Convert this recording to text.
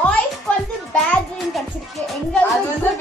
பாய்ஸ்க்கு வந்து bad dream கிடைச்சிருக்கு, எங்களுக்கு அது வந்து.